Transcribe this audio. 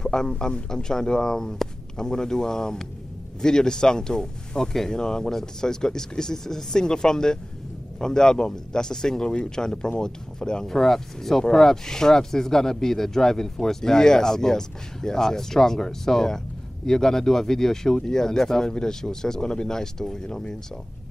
I'm trying to I'm gonna do video this song too. Okay. You know, I'm gonna, so it's a single from the album. That's a single we're trying to promote for the album. Perhaps. Yeah, so perhaps it's gonna be the driving force behind the album. Yes. Stronger. So you're gonna do a video shoot. Yeah, definitely video shoot. So it's gonna be nice too. You know what I mean? So.